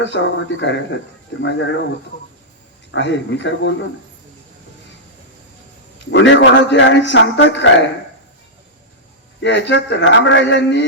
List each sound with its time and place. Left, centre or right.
0.0 s a man's voice: left
2.9 s a man's voice: left
6.1 s a man's voice: left
9.4 s a man's voice: left